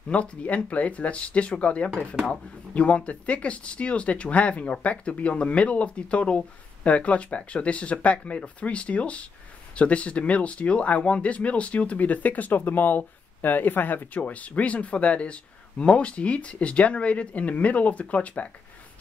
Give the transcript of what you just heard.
Not the end plate. Let's disregard the end plate for now. You want the thickest steels that you have in your pack to be on the middle of the total clutch pack. So this is a pack made of 3 steels. So this is the middle steel. I want this middle steel to be the thickest of them all if I have a choice. Reason for that is most heat is generated in the middle of the clutch pack.